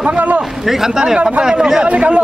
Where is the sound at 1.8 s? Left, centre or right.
Right.